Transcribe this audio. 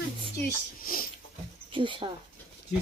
Juice. Juice ha.